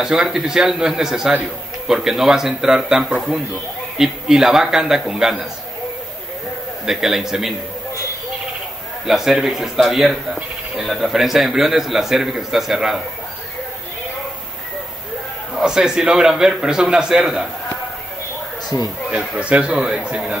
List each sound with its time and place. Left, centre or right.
0.0 s a man's voice: centre
6.9 s speech: centre
9.0 s speech: centre
15.5 s a man's voice: centre
18.7 s speech: left
19.0 s a man's voice: centre